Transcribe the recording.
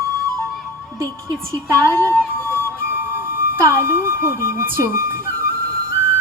দেখেছি তার কালো হরিণ চোখ।